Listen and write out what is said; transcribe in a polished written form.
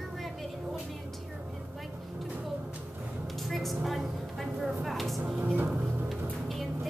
Rabbit and Old Man Terrapin liked to pull tricks on Brer Fox, and